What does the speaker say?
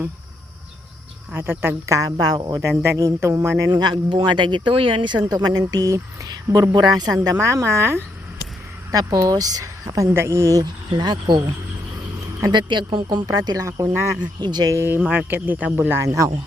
At tagkabaw o dandanin to manen nga agbunga dagito yun isunto manen ti burburasan da mama. Tapos apanda i lako. Adda ti agkumkumpra ti lako na ijay market dita Bulanao.